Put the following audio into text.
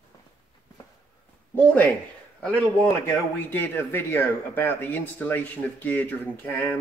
Morning! A little while ago we did a video about the installation of gear-driven cams.